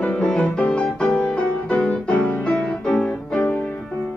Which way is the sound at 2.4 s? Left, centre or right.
Centre.